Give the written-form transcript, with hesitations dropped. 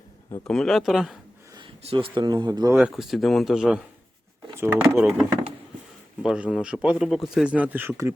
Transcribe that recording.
Акумулятора. Все остального для легкості демонтажа цього короба бажано ще патрубок оцей зняти, що кріп.